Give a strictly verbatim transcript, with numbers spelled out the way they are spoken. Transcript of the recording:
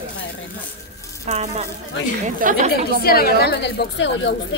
Cama. Entonces, quisiera agarrarlo en el boxeo yo a usted.